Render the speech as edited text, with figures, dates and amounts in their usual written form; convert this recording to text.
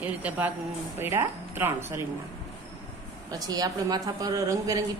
એવી રીતે ભાગ પડ્યા ત્રણ શરીરના. પછી આપણે માથા પર રંગબેરંગી.